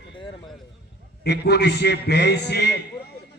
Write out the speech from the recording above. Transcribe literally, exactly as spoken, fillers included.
एकोणीसशे ब्याऐंशी.